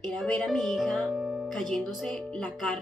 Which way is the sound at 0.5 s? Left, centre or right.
Centre.